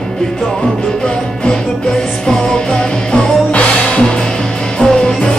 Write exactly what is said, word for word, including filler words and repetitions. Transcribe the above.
Beat on the brat with the baseball bat. Oh yeah, oh yeah.